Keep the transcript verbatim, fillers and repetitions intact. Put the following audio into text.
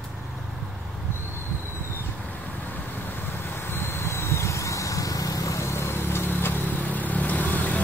(no speech)